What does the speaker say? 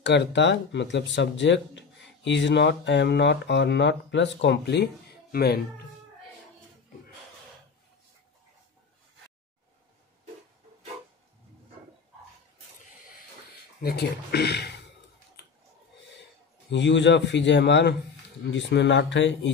कर्ता मतलब subject, is not, am not और not plus complement. देखिए use of is am are जिसमें नॉट है।